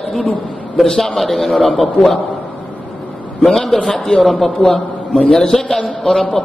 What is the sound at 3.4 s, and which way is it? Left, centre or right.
A man's voice, centre.